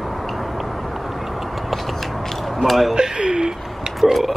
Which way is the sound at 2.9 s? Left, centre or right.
Right.